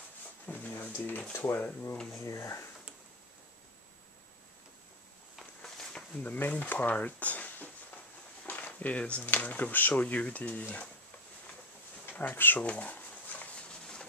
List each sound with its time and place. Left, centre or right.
0.5 s a sound: left
1.3 s speech: left
2.0 s speech: left
6.1 s speech: left
12.1 s speech: left
12.6 s a sound: left